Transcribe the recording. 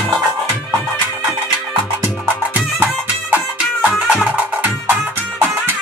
(no speech)